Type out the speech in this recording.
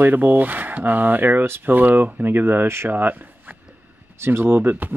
Inflatable Aeros pillow, gonna give that a shot. Seems a little bit